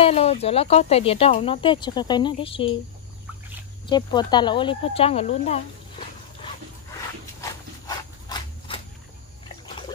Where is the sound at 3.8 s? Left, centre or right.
Centre.